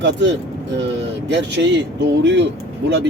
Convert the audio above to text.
Hakikati, gerçeği, doğruyu bulabilmek.